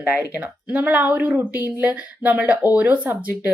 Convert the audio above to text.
ഉണ്ടായിരിക്കണം. നമ്മൾ ആ ഒരു റുട്ടീനിൽ നമ്മളുടെ ഓരോ സബ്ജക്റ്റ്.